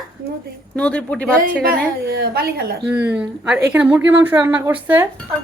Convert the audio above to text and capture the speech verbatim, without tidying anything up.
নদীর পুঁটি ভাজছে এখানে। বালিখালার। হুম, আর এখানে মুরগির মাংস রান্না করছে।